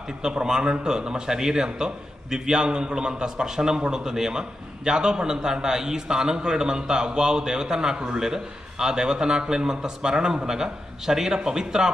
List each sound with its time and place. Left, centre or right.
0.2 s a man's voice: centre